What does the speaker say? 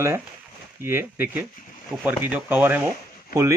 है। ये देखिए ऊपर की जो कवर है वो फुल्ली।